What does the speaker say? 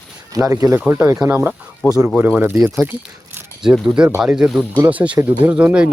নারিকেলের খোলটাও এখানে আমরা প্রচুর পরিমাণে দিয়ে থাকি। যে দুধের ভারী যে দুধগুলো আছে সেই দুধের জন্য এই।